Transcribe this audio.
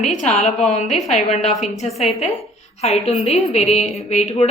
చాలా బాగుంది. 5.5 ఇంచెస్ అయితే హైట్ ఉంది. వెరీ వెయిట్ కూడా.